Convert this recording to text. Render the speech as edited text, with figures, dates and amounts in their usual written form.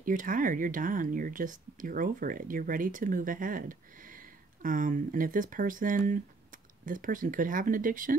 You're tired. You're done. You're over it. You're ready to move ahead. And if this person could have an addiction.